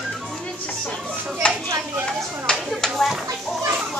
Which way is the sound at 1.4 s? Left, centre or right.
Left.